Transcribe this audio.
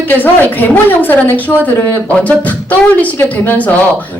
께서 이 괴물 형사라는 키워드를 먼저 탁 떠올리시게 되면서.